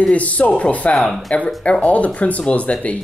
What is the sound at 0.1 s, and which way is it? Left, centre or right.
Speech, left.